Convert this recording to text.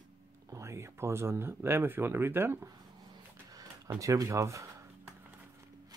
I pause on them if you want to read them. And here we have